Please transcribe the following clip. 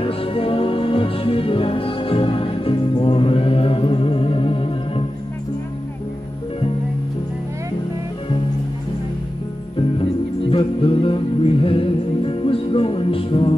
Just watch it last forever. But the love we had was going strong.